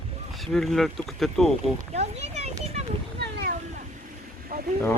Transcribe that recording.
11일 날 또 그때 또 오고. 여기서 신발 벗고 갈래, 엄마.